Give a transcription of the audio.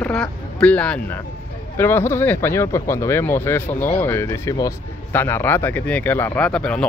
Plana. Pero para nosotros en español, pues cuando vemos eso, ¿no? Decimos Tanah Rata, ¿qué tiene que ver la rata? Pero no.